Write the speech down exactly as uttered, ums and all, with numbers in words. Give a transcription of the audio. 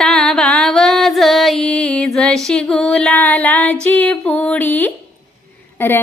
भावजई जशी गुलालाची पुडी.